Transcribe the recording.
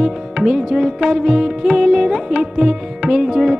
मिलजुल कर वे खेल रहे थे, मिलजुल।